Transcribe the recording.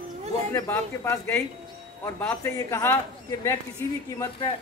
वो अपने बाप के पास गई और बाप से ये कहा कि मैं किसी भी कीमत पे।